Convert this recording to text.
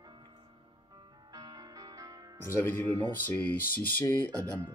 Vous avez dit le nom, c'est Cissé Adamou.